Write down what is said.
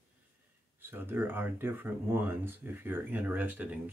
So there are different ones if you're interested in